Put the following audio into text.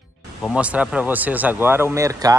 Vou mostrar para vocês agora o mercado.